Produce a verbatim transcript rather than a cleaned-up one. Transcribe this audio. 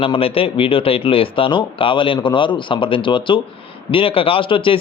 Number అయితే video టైటిల్లో ఇస్తాను. కావాలి అనుకున్న వారు సంప్రదించవచ్చు. దీని యొక్క కాస్ట్ వచ్చేసి.